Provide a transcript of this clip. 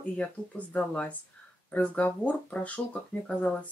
И я тупо сдалась. Разговор прошел, как мне казалось,